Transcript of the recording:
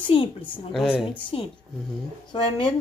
Simples, um doce muito simples. Uhum. Só é mesmo.